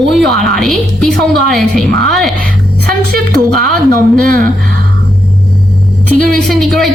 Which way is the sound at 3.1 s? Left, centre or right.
Right.